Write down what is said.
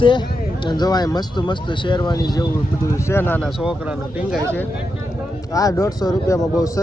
અને જો આ મસ્ત મસ્ત શેરવાની જેવું બધું છે, નાના છોકરાનું ટીંગાય છે. આ 150 રૂપિયામાં બહુ.